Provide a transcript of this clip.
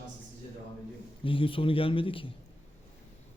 Şansı sizce devam ediyor mu? Ligin sonu gelmedi ki.